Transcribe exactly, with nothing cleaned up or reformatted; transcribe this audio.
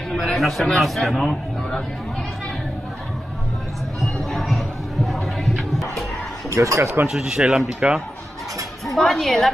Na czternastkę, no. Gośka, skończysz dzisiaj lambika? Panie,